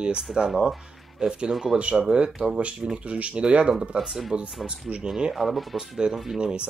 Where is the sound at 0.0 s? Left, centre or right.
Right.